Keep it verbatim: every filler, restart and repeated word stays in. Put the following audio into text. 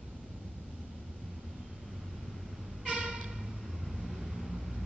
(no speech)